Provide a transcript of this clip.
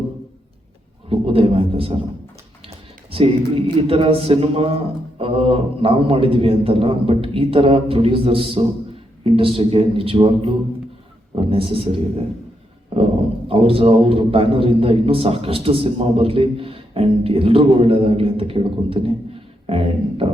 Uday Mehta sir. C, ಈ ಥರ cinema ನಾವು ಮಾಡಿದ್ದೀವಿ ಅಂತಲ್ಲ, ಬಟ್ ಈ ಥರ ಪ್ರೊಡ್ಯೂಸರ್ಸು ಇಂಡಸ್ಟ್ರಿಗೆ ನಿಜವಾಗ್ಲೂ ನೆಸೆಸರಿ ಇದೆ. ಅವ್ರ ಬ್ಯಾನರಿಂದ ಇನ್ನೂ ಸಾಕಷ್ಟು ಸಿನಿಮಾ ಬರಲಿ ಆ್ಯಂಡ್ ಎಲ್ರಿಗೂ ಒಳ್ಳೆಯದಾಗಲಿ ಅಂತ ಕೇಳ್ಕೊತೀನಿ. ಆ್ಯಂಡ್.